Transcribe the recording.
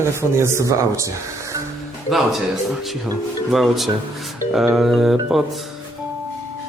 Telefon jest w aucie. W aucie jest. Cicho. W aucie. Pod.